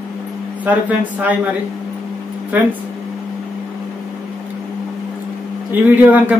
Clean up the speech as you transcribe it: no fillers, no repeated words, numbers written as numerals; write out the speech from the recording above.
సరే friends, hi. మరి friends, ఈ వీడియో కనుక